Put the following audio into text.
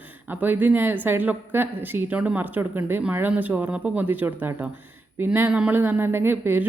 അപ്പോൾ ഇത് ഞാൻ സൈഡിലൊക്കെ ഷീറ്റ് കൊണ്ട് മറിച്ച് കൊടുക്കുന്നുണ്ട്. മഴ ഒന്ന് ചോർന്നപ്പോൾ പൊന്തിച്ച് കൊടുത്താട്ടോ. പിന്നെ നമ്മൾ എന്ന് പറഞ്ഞിട്ടുണ്ടെങ്കിൽ.